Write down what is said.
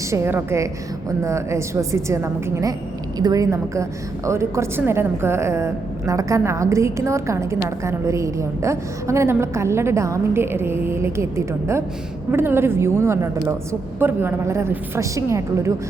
എയറൊക്കെ ഒന്ന് ശ്വസിച്ച് നമുക്കിങ്ങനെ ഇതുവഴി നമുക്ക് ഒരു കുറച്ച് നേരം നമുക്ക് നടക്കാൻ ആഗ്രഹിക്കുന്നവർക്കാണെങ്കിൽ നടക്കാനുള്ളൊരു ഏരിയ ഉണ്ട്. അങ്ങനെ നമ്മൾ കല്ലട ഡാമിന്റെ ഒരു ഏരിയയിലേക്ക് എത്തിയിട്ടുണ്ട്. ഇവിടെ നിന്നുള്ളൊരു വ്യൂ എന്ന് പറഞ്ഞിട്ടുണ്ടല്ലോ, സൂപ്പർ വ്യൂ ആണ്. വളരെ റിഫ്രഷിങ് ആയിട്ടുള്ളൊരു.